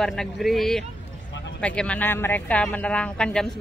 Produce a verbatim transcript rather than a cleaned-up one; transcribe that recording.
Negeri, bagaimana mereka menerangkan jam.